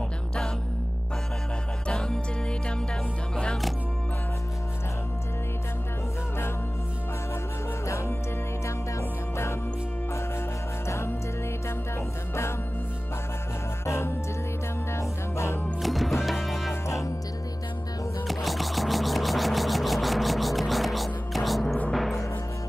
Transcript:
Dum dum. Dum diddly dum dum dum dum. Dum diddly dum dum dum dum. Dum diddly dum dum dum dum. Dum diddly dum dum dum dum. Dum diddly dum dum dum dum. Dum diddly dum dum dum dum.